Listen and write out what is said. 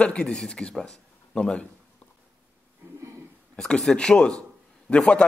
Seul qui décide ce qui se passe dans ma vie. Est-ce que cette chose, des fois, tu